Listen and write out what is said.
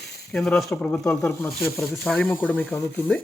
కేంద్ర రాష్ట్ర ప్రభుత్వాల తరపున వచ్చే ప్రతి సాయము కూడా మీకు అందుతుంది.